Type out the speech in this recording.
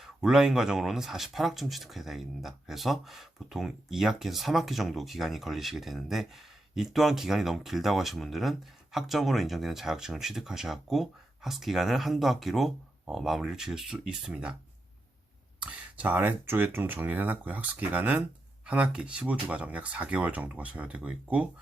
온라인 과정으로는 48학점 취득해야 됩니다. 그래서 보통 2학기에서 3학기 정도 기간이 걸리시게 되는데 이 또한 기간이 너무 길다고 하신 분들은 학점으로 인정되는 자격증을 취득하셔갖고 학습 기간을 한두 학기로 마무리를 지을 수 있습니다. 자, 아래쪽에 좀 정리를 해놨고요. 학습 기간은 한 학기 15주 과정 약 4개월 정도가 소요되고 있고.